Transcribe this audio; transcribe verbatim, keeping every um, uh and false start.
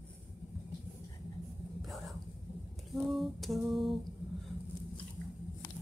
Pluto. Pluto.